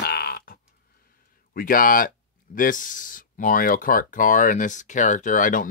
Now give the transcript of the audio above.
We got this Mario Kart car and this character. I don't